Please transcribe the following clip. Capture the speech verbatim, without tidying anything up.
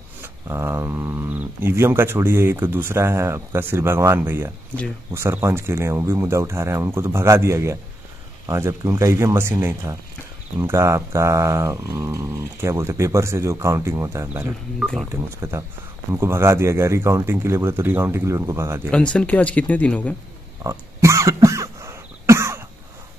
E V M का छोड़िए, एक दूसरा है आपका श्री भगवान भैया, जी। वो सरपंच के लिए वो भी मुद्दा उठा रहे हैं, उनको तो भगा दिया गया, जबकि उनका E V M machine नहीं था। उनका आपका क्या बोलते हैं, पेपर से जो काउंटिंग होता है, बैलेट काउंटिंग, उस पर था, उनको भगा दिया गया। रिकाउंटिंग के लिए बोले तो रिकाउंटिंग के लिए उनको भगा दिया। अनशन के आज कितने दिन हो गए?